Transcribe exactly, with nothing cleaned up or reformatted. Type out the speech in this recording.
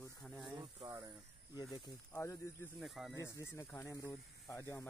अमरूद खाने आए हैं। खा रहे हैं। ये देखें। आज जिस जिसने खाने। जिस जिसने खाने अमरूद, आ जाओ।